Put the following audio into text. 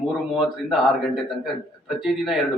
3:30ರಿಂದ 6 ಗಂಟೆ ತನಕ ಪ್ರತಿದಿನ ಎರಡು.